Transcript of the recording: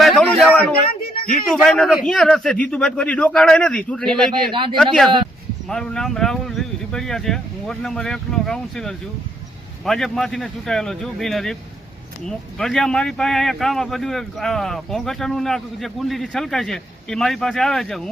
થોડું જવાનું હોય. જીતુભાઈ ને તો ક્યાં રસ્તે? જીતુભાઈ તો કોઈ ડોકાણા નથી ચૂંટણી વહી ગઈ અત્યાર સુધી. મારું નામ રાહુલ રીબડિયા છે. હું વોર્ડ નંબર 1નો કાઉન્સિલર છું. ભાજપમાંથી ને ચૂંટાયેલો છું બિનહરીફ. પ્રજા મારી પાસે અહીંયા કામ આ બધું આ ભોંગટનું જે કુંડીથી છલકાય છે એ મારી પાસે આવે છે. હું.